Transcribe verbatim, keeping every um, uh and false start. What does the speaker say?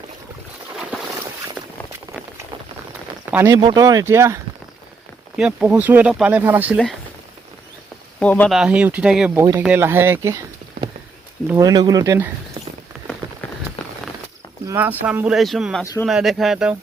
পানীৰ বতৰ এতিয়া, কিবা পহু চহু এটা পালে ভাল আছিলে। ক'ৰবাত আহি উঠি থাকে, বহি থাকে, লাহেকৈ ধৰি লৈ গ'লোহেঁতেন। মাছ চাম বুলি আহিছোঁ, মাছো নাই দেখা এটাও।